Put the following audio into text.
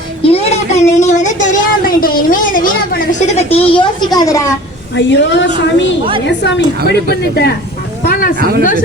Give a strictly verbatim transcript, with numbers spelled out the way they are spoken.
இல்லடா கண்ணு, நீ வந்து தெரியாம பண்ணிட்ட. இனிமே அந்த வீணா போன விஷயத்தை பத்தி யோசிக்காதடா. ஐயோ சாமி, ஏன் சாமி இப்படி பண்ணிட்ட? அப்பா, நான் சந்தோஷம்.